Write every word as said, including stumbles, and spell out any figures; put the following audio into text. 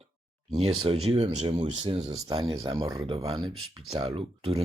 Nie sądziłem, że mój syn zostanie zamordowany w szpitalu, w którym